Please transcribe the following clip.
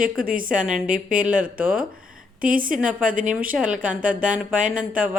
చెక్కు తీసానండి పీలర్తో. తీసిన 10 నిమిషాలకంతా దానిపైనంత.